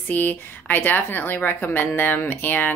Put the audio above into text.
I definitely recommend them, and